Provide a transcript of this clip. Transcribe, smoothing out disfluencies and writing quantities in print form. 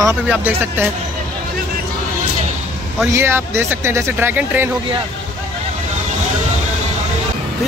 वहाँ पे भी आप देख सकते हैं। और ये आप देख सकते हैं जैसे ड्रैगन ट्रेन हो गया। तो।